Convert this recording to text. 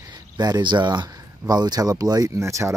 That is Volutella blight, and that's how to